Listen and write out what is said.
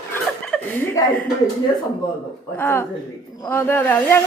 ഈ കാര്യത്തിൽ വലിയ സംഭവം ഒച്ച ചൊല്ലി. അതെ അതെ, അത് ഞങ്ങൾ.